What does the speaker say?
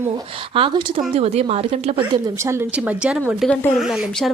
August 9 ఉదయం 6:18 నుంచి మధ్యాహ్నం 1:24.